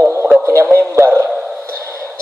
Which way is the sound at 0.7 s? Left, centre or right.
Right.